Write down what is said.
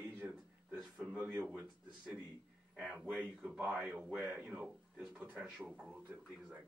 Agent that's familiar with the city and where you could buy or where, there's potential growth and things like.